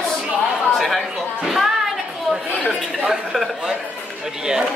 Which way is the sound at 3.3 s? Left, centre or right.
Centre.